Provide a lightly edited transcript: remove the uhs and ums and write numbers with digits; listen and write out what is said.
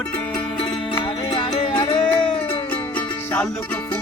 আরে আরে আরে। শালুক।